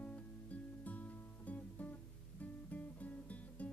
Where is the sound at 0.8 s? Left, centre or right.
Left.